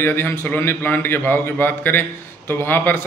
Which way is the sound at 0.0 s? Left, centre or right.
Left.